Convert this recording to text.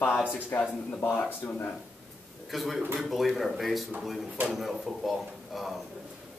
5, 6 guys in the box doing that? Because we believe in our base, we believe in fundamental football.